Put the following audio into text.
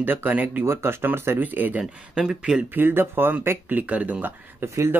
The connect your customer service agent, तो मैं fill the form पे क्लिक कर दूंगा। तो फिल the